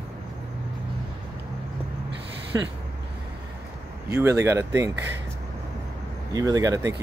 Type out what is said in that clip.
You really got to think. You really got to think.